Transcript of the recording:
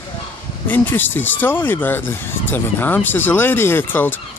Interesting story about the Devon Arms. There's a lady here called